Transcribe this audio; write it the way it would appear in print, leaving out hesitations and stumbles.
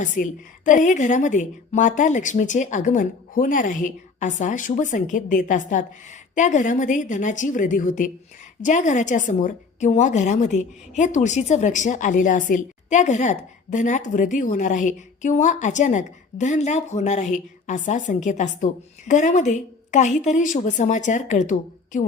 असेल तर हे घरामध्ये माता लक्ष्मीचे आगमन होणार आहे असा शुभ संकेत देत असतात. त्या घरामध्ये धनाची वृद्धी होते. ज्या घराच्या समोर किंवा घरामध्ये हे तुळशीचं वृक्ष आलेलं असेल त्या घरात धनात वृद्धी होणार आहे किंवा अचानक धनलाभ होणार आहे असा संकेत असतो. घरामध्ये काहीतरी शुभसमाचार कळतो किंवा.